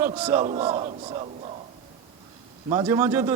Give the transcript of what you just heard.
রাখছে আল্লাহ। মাঝে মাঝে তো।